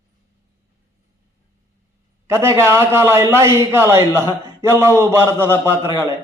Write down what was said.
ಕತೆಗೆ ಆ ಕಾಲ ಇಲ್ಲ, ಈ ಕಾಲ ಇಲ್ಲ, ಎಲ್ಲವೂ ಭಾರತದ ಪಾತ್ರಗಳೇ.